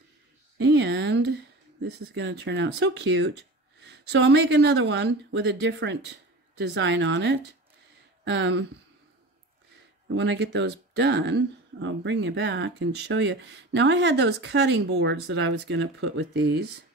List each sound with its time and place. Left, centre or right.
0.6 s a sound: right
2.0 s speech: right
10.1 s speech: right